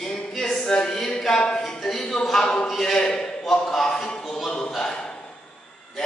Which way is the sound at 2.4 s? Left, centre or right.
Left.